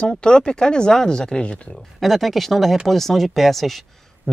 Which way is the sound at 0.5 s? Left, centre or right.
Left.